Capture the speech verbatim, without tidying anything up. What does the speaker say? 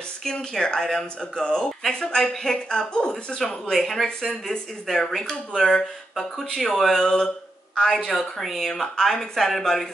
Skincare items a go. Next up, I picked up, oh, this is from Ole Henriksen. This is their Wrinkle Blur Bakuchiol Eye Gel Cream. I'm excited about it because